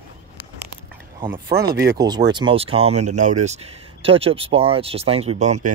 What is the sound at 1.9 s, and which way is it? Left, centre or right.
Speech, centre.